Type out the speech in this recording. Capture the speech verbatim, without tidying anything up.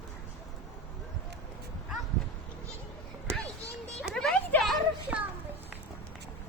Arabaya gidiyor. Araba.